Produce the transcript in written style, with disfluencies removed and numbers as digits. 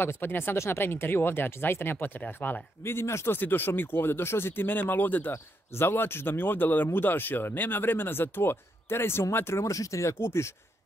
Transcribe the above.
Gospodine, ja sam došao da napravim intervju ovde, znači zaista nema potrebe, hvala. Vidim ja što si došao, Miku, ovde, došao si ti mene malo ovde da zavlačiš, da mi ovde da mudaš, jel? Nema vremena za to, teraj se u materiju, ne moraš ništa ni da kupiš.